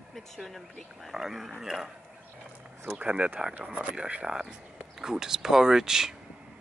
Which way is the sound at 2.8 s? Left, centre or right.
Right.